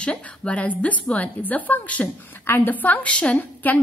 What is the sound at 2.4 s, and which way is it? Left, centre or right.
Speech, left.